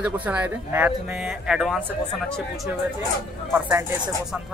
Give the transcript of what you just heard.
Question आए थे? Math में एडवांस से क्वेश्चन अच्छे पूछे हुए थे, परसेंटेज से क्वेश्चन था।